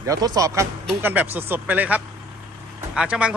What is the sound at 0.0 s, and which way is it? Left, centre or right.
A man's voice, centre.